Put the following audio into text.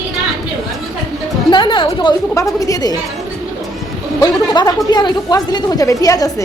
না না, ওইটুকু বাঁধাকপি দিয়ে দে, ওইটুকু বাঁধাকপি আর ওইটুকু কোয়াশ দিলে তো হয়ে যাবে। পেঁয়াজ আছে।